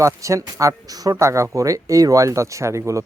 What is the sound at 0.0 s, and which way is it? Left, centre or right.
Speech, right.